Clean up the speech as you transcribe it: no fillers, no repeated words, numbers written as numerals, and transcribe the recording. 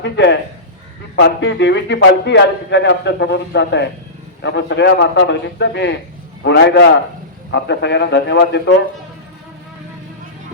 जी आहे ती पालखी, देवीची पालखी या ठिकाणी आमच्या समोरून जात आहे. त्यामुळे सगळ्या माता भगिनींचा मी पुन्हा एकदा आपल्या सगळ्यांना धन्यवाद देतो.